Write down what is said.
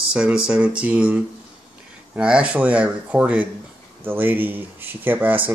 7:17, and I recorded the lady. She kept asking.